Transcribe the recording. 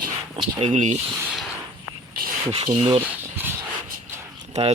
এগুলি খুব সুন্দর। তারা।